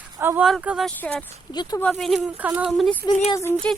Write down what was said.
Ama arkadaşlar, YouTube'a benim kanalımın ismini yazınca.